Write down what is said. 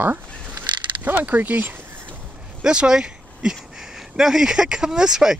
Come on, Creaky. This way. No, you gotta come this way.